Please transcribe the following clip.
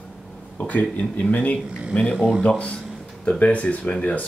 Okay, in many, many old dogs, the best is when they are